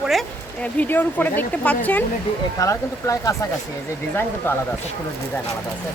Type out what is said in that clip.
ভিডিওর উপরে দেখতে পাচ্ছেন। কালার কিন্তু প্রায় কাছাকাছি, এই যে ডিজাইন কিন্তু আলাদা আছে, ফুলের ডিজাইন আলাদা আছে।